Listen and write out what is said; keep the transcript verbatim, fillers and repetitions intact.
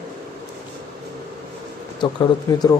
તો ખેડૂત મિત્રો.